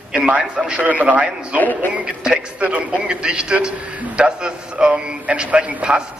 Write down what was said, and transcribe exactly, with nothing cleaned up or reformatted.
In Mainz am schönen Rhein so umgetextet und umgedichtet, dass es ähm, entsprechend passt.